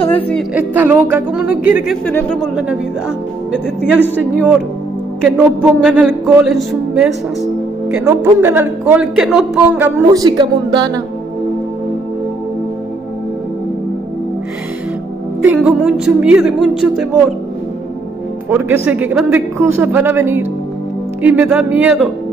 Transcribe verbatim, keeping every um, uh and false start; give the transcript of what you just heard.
A decir, está loca, ¿cómo no quiere que celebremos la Navidad? Me decía el Señor que no pongan alcohol en sus mesas, que no pongan alcohol, que no pongan música mundana. Tengo mucho miedo y mucho temor, porque sé que grandes cosas van a venir y me da miedo.